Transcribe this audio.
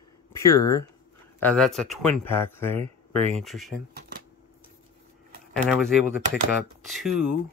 Pure. That's a twin pack there. Very interesting. And I was able to pick up two.